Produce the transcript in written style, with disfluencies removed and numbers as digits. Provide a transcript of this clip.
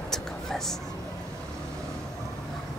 To confess.